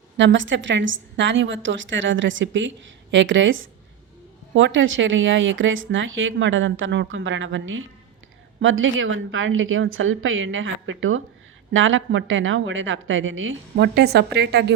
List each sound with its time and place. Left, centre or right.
0.2 s a woman's voice: right